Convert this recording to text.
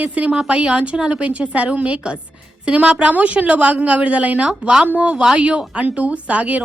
సినిమాపై అంచనాలు పెంచేశారు makers. Cinema promotion లో భాగంగా విడుదలైన వామ్మో వాయో అంటూ సాగే.